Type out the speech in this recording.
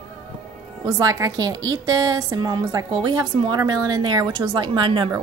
was like, I can't eat this. And Mom was like, well, we have some watermelon in there, which was like my number